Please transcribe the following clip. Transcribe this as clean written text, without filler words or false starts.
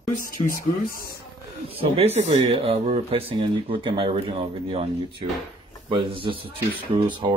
Two screws. So basically, we're replacing, and you can look at my original video on YouTube, but it's just the two screws holding.